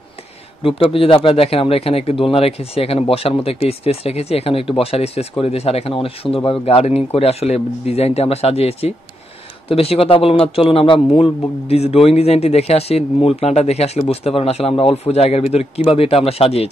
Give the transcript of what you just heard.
রুপটপে যদি আপনারা দেখেন, আমরা এখানে একটি দোলনা রেখেছি, এখানে বসার মতো একটি স্পেস রেখেছি, এখানে একটু বসার স্পেস করে দিয়েছি। আর এখানে অনেক সুন্দরভাবে গার্ডেনিং করে আসলে ডিজাইনটি আমরা সাজিয়েছি। তো বেশি কথা বলবো না, চলুন আমরা মূল ড্রয়িং ডিজাইনটি দেখে আসি, মূল প্ল্যানটা দেখে আসলে বুঝতে পারবেন আসলে আমরা অল্প জায়গার ভিতরে কিভাবে এটা আমরা সাজিয়েছি।